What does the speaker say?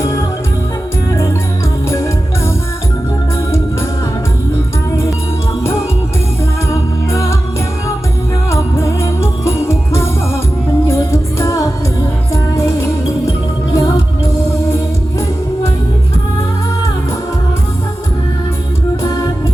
รัตนาระนาดเพลงเรามาก็ต้องถึงท่ารำไทยลูกทุ่งเป็นเปล่ากลองยาวมันนอกเพลงลูกทุ่งกูขอบอกมันอยู่ทุกซอกหัวใจ ยกมือขึ้นวันท้าขอขมาครูบา